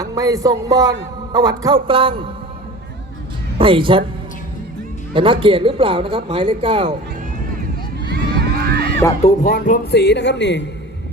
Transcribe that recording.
ไม่ส่งบอลตวัดเข้ากลาง ให้ชัด แต่นักเกียรติหรือเปล่านะครับ หมายเลข9จตุพรพรหมศรีนะครับนี่